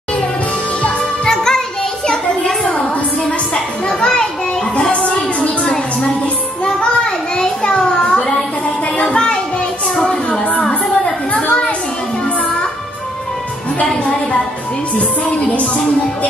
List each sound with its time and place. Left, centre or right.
1.2 s music: centre
4.0 s music: centre
4.7 s music: left
6.6 s a sound: left
8.9 s music: left
10.6 s a sound: left
15.0 s music: left